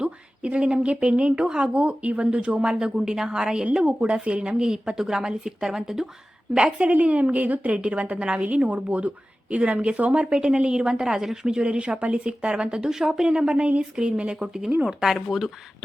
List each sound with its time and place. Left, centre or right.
0.0 s speech: right
6.7 s speech: right
7.7 s speech: right; by 13.3 s centre
13.3 s speech: right
13.9 s speech: right